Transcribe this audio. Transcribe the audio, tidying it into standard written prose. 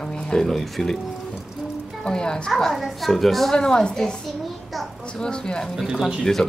Then you feel it. Oh yeah, it's quite. So just. I don't even know what is this. It's supposed to be like maybe These are